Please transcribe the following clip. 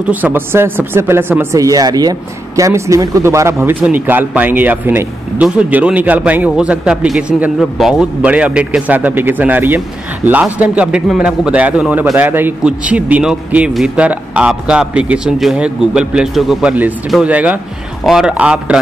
तो समस्या सबसे पहले समस्या ये आ रही है, क्या हम इस लिमिट को दोबारा भविष्य में निकाल पाएंगे या फिर नहीं। दोस्तों जरूर निकाल पाएंगे। हो सकता है एप्लीकेशन के अंदर बहुत बड़े अपडेट के साथ एप्लीकेशन आ रही है। लास्ट टाइम के अपडेट में मैंने आपको बताया था, उन्होंने बताया था कि कुछ ही दिनों के भीतर आपका एप्लीकेशन जो है Google play store के ऊपर लिस्टेड हो जाएगा और आप।